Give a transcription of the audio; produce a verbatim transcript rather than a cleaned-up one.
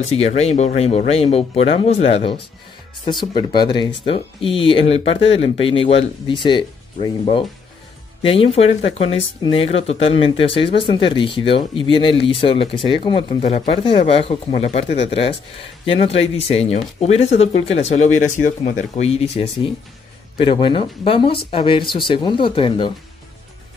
Sigue Rainbow, Rainbow, Rainbow por ambos lados. Está súper padre esto. Y en el parte del empeine igual dice Rainbow. De ahí en fuera el tacón es negro totalmente, o sea, es bastante rígido y viene liso, lo que sería como tanto la parte de abajo como la parte de atrás. Ya no trae diseño. Hubiera estado cool que la suela hubiera sido como de arcoíris y así. Pero bueno, vamos a ver su segundo atuendo.